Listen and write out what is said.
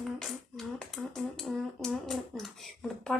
Burada.